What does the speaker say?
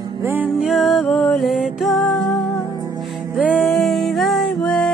Vendió boletos de ida y vuelta.